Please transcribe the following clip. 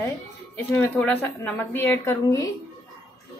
इसमें मैं थोड़ा सा नमक भी ऐड करूँगी।